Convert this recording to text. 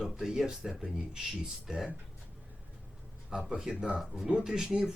Тобто e в степені 6t, а похідна внутрішньої.